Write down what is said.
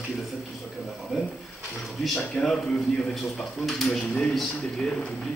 Le fait qu'il soit caméraman. Aujourd'hui, chacun peut venir avec son smartphone, vous imaginez ici derrière le public.